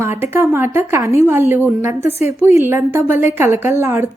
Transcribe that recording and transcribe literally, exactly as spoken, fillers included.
మాటకా మాట కానీ వాళ్ళు ఉన్నంతసేపు ఇల్లంతా భలే కలకల్లాడుతూ.